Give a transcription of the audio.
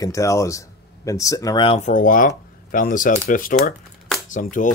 Can tell has been sitting around for a while. Found this at a thrift store. Some tools.